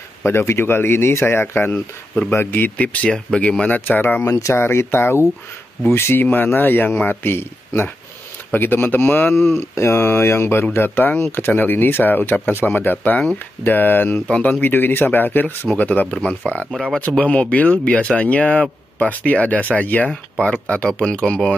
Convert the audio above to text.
Pada video kali ini saya akan berbagi tips ya, bagaimana cara mencari tahu busi mana yang mati. Nah, bagi teman-teman yang baru datang ke channel ini, saya ucapkan selamat datang dan tonton video ini sampai akhir, semoga tetap bermanfaat. Merawat sebuah mobil biasanya pasti ada saja part ataupun komponen.